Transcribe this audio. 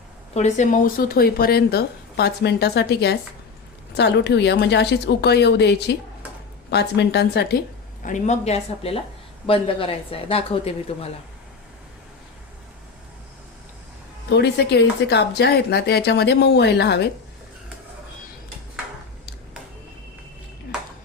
थोडेसे मऊसूत होईपर्यंत 5 मिनिटासाठी गॅस चालू ठेवूया, म्हणजे अशीच उकळ येऊ द्यायची 5 मिनिटांसाठी आणि मग गॅस आपल्याला बंद करायचा आहे. दाखवते मी तुम्हाला. थोडीसे केळीचे काप जे आहेत ना ते याच्यामध्ये मऊ व्हायला हवेत.